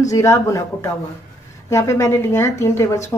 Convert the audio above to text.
ज़ीरा भुना कुटा हुआ। यहाँ पे मैंने लिया है 3 टेबलस्पून।